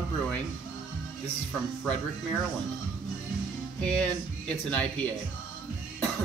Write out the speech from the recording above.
Brewing. This is from Frederick, Maryland. And it's an IPA.